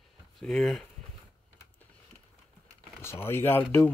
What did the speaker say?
See here? That's all you gotta do,